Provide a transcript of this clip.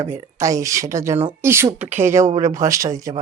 তাই সেটার জন্য ইস্যু খেয়ে যাবো বলে ভয়েসটা দিতে পারলাম।